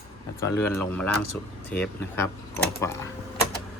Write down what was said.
แล้วก็เลื่อนลงมาล่างสุดเทปนะครับกอขวา